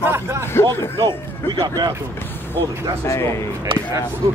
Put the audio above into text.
Hold it. No, we got bathrooms. Hold it. That's a start. Hey, that's.